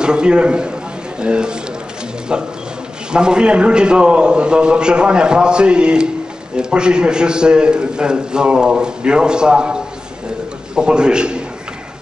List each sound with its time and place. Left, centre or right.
0.0 s a man's voice: right
3.1 s a man's voice: right